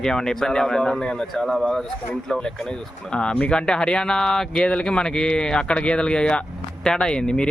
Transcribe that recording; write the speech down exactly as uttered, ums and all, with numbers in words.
ఏమన్నా ఇబ్బంది ఏమైనా? చాలా బాగున్నాయి అన్న, చాలా బాగా చూసుకున్నారు. ఇంట్లో లెక్కనే చూసుకున్నారు. ఆ, మీకంటే హర్యానా గేదెలకి మనకి అక్కడ గేదెలకి తేడా ఏంది మీరు?